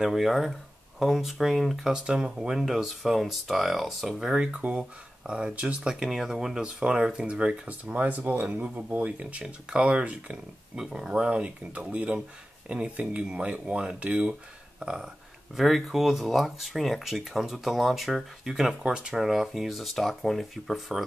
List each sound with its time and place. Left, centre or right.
0.0 s speech: centre
2.0 s speech: centre
4.2 s speech: centre
4.5 s speech: right
6.6 s speech: right
7.8 s speech: right
14.8 s speech: centre